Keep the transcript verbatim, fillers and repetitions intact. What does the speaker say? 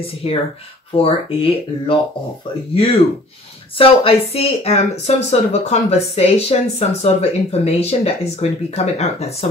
Is here for a lot of you. So I see um, some sort of a conversation, some sort of information that is going to be coming out that some.